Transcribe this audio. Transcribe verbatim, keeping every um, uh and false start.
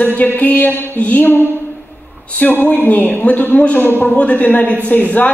Завдяки їм сьогодні ми тут можемо проводити навіть цей захід.